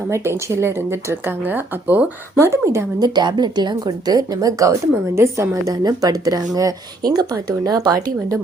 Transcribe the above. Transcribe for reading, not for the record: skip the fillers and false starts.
டென்ஷனில் இருந்துட்டு இருக்காங்க. அப்போது மதுமிதா வந்து டேப்லெட்லாம் கொடுத்து நம்ம கௌதமை வந்து சமாதானப்படுத்துகிறாங்க. இங்கே பார்த்தோன்னா பாட்டி வந்து